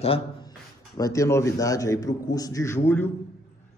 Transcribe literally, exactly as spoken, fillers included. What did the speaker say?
Tá? Vai ter novidade aí para o curso de julho.